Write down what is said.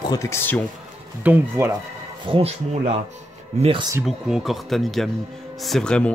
Protection. Donc voilà, franchement là, merci beaucoup encore Tanigami, c'est vraiment